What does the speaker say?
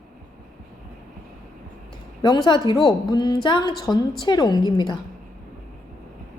명사 뒤로 문장 전체를 옮깁니다.